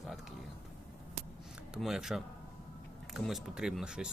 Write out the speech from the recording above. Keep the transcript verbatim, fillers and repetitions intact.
Клієнту. Тому, якщо комусь потрібно щось.